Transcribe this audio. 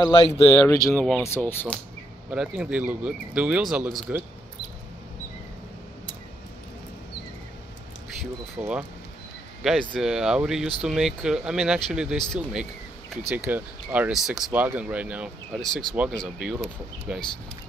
I like the original ones also, but I think they look good. The wheels looks good. Beautiful, huh? Guys, the Audi used to make, I mean, actually they still make. If you take a RS6 wagon right now, RS6 wagons are beautiful, guys.